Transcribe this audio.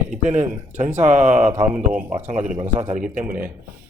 이때는 전치사 다음도 마찬가지로 명사 자리이기 때문에.